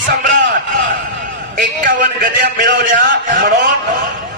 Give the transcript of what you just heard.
सम्राट 51 गद्या मिळवल्या म्हणून.